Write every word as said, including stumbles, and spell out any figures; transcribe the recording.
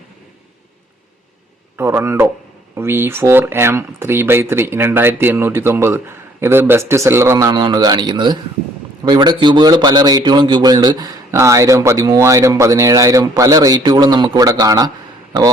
Toronto V four M three by three രണ്ടായിരത്തി എണ്ണൂറ്റി തൊമ്പത്. ഇത് ബെസ്റ്റ് സെല്ലർ എന്നാണ് നമ്മൾ കാണിക്കുന്നത്. അപ്പോൾ ഇവിടെ ക്യൂബുകൾ പല റേറ്റുകളും ക്യൂബുകളുണ്ട്. ആയിരം, പതിമൂവായിരം, പതിനേഴായിരം, പല റേറ്റുകളും നമുക്കിവിടെ കാണാം. അപ്പോൾ.